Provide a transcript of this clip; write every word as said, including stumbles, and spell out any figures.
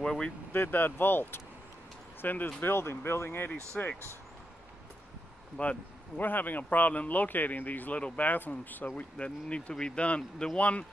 Where we did that vault. It's in this building, building eighty-six. But we're having a problem locating these little bathrooms that, we, that need to be done. The one